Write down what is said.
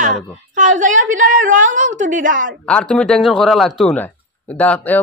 খাও যাইয়া পিলারর রং উং তুলিলার। আর তুমি টেনশন করা লাগতো নায়।